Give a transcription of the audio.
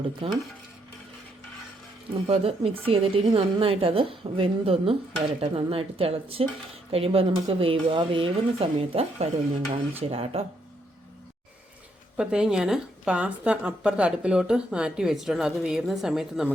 കൊടുക്കാം. അപ്പോൾ അത് മിക്സ് ചെയ്തിട്ട് ഇനി നന്നായിട്ടത് വെന്തൊന്ന് വരട്ടെ. നന്നായിട്ട് തിളച്ച് കഴിയുമ്പോൾ നമുക്ക് വേവുന്ന സമയത്ത് പരുവം ഞാൻ കാണിച്ചു തരാം കേട്ടോ. അപ്പോഴത്തേക്ക് ഞാൻ പാസ്ത അപ്പുറത്തെ അടുപ്പിലോട്ട് മാറ്റി വെച്ചിട്ടുണ്ട്. അത് വേവുന്ന സമയത്ത് നമുക്ക്